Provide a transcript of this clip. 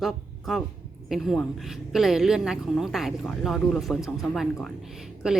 ก็เป็นห่วง ก็เลยเลื่อนนัดของน้องต่ายไปก่อน รอดูหลบฝน2-3 วันก่อน ก็เลย